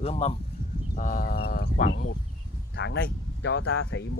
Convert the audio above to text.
Ươm mầm khoảng một tháng nay cho ta thấy.